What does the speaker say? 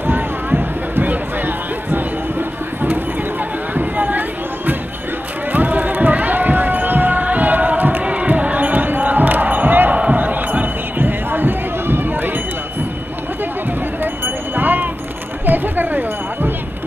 कैसे कर रहे हो यार?